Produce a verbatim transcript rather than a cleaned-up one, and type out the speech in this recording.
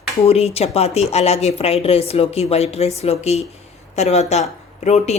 పూరి, చపాతీ, అలాగే ఫ్రైడ్ రైస్లోకి, వైట్ రైస్లోకి, తర్వాత రోటీ.